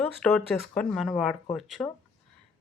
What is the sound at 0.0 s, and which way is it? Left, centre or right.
Speech, centre.